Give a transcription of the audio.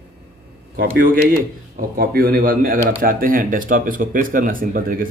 Copy हो गया ये। और कॉपी होने के बाद में अगर आप चाहते हैं डेस्कटॉप इसको पेस्ट करना, सिंपल तरीके से।